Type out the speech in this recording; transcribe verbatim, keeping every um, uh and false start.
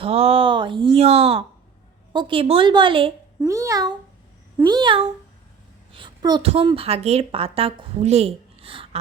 ইয়, ও কেবল বলে Miao Miao. প্রথম ভাগের পাতা খুলে।